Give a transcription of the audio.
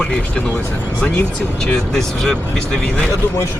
Втягнулися? За німців чи десь вже після війни? Я думаю, що